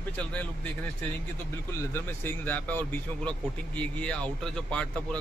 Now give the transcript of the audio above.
पे चल रहे हैं, लुक देख रहे हैं स्टीयरिंग की, तो बिल्कुल लेदर में स्टीयरिंग रैप है और बीच में पूरा कोटिंग की गई है। आउटर जो पार्ट था पूरा।